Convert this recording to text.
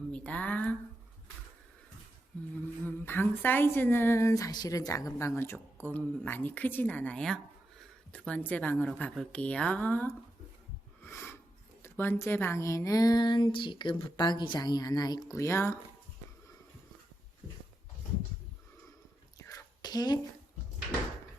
입니다. 방 사이즈는 사실은 작은 방은 조금 많이 크진 않아요. 두 번째 방으로 가볼게요. 두 번째 방에는 지금 붙박이장이 하나 있고요. 이렇게.